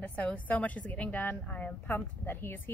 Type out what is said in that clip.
So much is getting done. I am pumped that he is here.